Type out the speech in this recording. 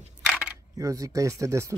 Eu zic că este destul.